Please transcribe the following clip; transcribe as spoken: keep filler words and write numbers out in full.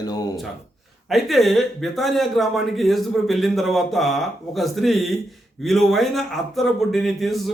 చాలు. అయితే బెతానియా గ్రామానికి యేసుప్రభు వెళ్ళిన తర్వాత ఒక స్త్రీ విలువైన అత్తరు బుడ్డిని తీసుకు.